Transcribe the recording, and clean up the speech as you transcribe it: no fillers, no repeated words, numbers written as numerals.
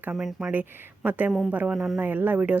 Comment ಮಾಡಿ. ಮತ್ತು ಮುಂಬರುವ ನನ್ನ ಎಲ್ಲ ವೀಡಿಯೋಸ್.